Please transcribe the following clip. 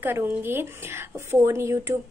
करूँगी phone YouTube.